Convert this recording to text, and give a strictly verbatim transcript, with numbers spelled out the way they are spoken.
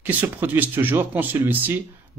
Qui se produisent toujours quand celui-ci.